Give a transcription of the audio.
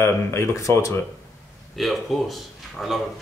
Are you looking forward to it? Yeah, of course. I love it.